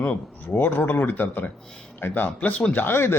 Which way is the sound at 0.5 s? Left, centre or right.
Left.